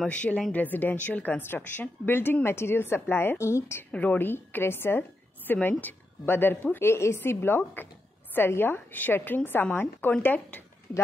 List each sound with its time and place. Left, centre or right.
0.0 s a woman's voice: centre; by 3.8 s left
3.9 s a woman's voice: centre